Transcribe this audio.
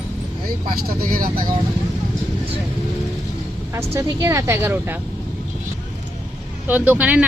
এই 5টা থেকে রাত 11টা। 5টা থেকে রাত 11টা। তোর দোকানের নাম?